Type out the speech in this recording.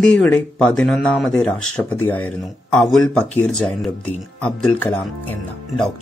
ഇന്ത്യയുടെ 11ാമത് രാഷ്ട്രപതിയായിരുന്നു അവുൽ പക്കീർ ജൈനുലബ്ദീൻ അബ്ദുൽ കലാം എന്ന ഡോ.